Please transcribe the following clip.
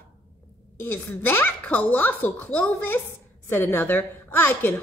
Is that Colossal Clovis? Said another. I can